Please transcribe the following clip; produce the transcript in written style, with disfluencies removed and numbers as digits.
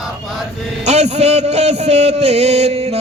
असं कसं देत.